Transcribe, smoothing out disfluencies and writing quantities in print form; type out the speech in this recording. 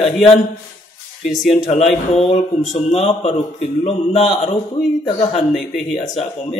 Hian Christian Thalai Pawl kum 56 tlin lawmna a ropui taka han neih te hi a chakawm.